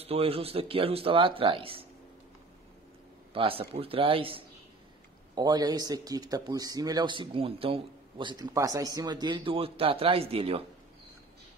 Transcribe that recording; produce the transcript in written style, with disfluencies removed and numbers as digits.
Ajusta aqui, ajusta lá atrás. Passa por trás. Olha esse aqui que tá por cima, ele é o segundo. Então você tem que passar em cima dele e do outro que tá atrás dele, ó.